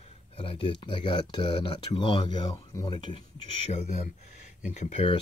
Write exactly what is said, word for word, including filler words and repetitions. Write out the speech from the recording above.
that I did, I got uh, not too long ago. I wanted to just show them in comparison.